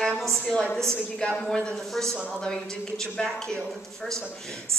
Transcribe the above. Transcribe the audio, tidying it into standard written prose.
I almost feel like this week you got more than the first one, although you did get your back healed at the first one. Yeah.